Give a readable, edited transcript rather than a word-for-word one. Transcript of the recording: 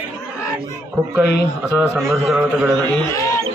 खूप काही असं संघर्ष करावा लागतं गड्यासाठी.